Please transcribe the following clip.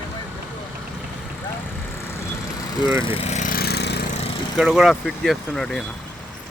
చూడండి, ఇక్కడ కూడా ఫిట్ చేస్తున్నాడు ఈయన.